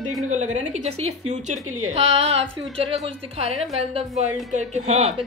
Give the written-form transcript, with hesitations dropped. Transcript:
देखने को लग रहा है ना कि जैसे ये फ्यूचर के लिए है। हाँ, फ्यूचर का कुछ दिखा रहे हैं ना, well the world करके। हाँ।